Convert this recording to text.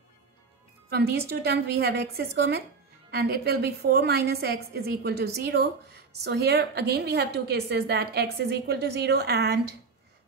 From these two terms we have x is common, and it will be 4 minus x is equal to 0. So here again we have two cases that x is equal to 0 and